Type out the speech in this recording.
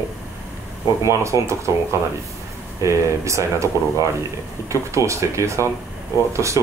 駒の損得ともかなり、微細なところがあり、一局通して計算として。